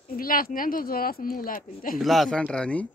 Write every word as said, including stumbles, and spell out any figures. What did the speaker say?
गिलास ने तो जरा सा मुंह ला पिंदे। गिलास अंटरानी।